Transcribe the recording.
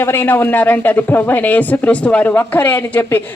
ఎవరైనా ఉన్నారంటే అది ప్రభు అయిన యేసుక్రీస్తు వారు ఒక్కరే అని చెప్పి.